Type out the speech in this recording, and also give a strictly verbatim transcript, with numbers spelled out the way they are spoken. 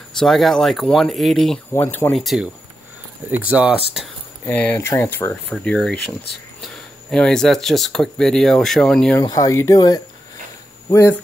So I got like one eighty, one twenty-two exhaust and transfer for durations. Anyways, that's just a quick video showing you how you do it with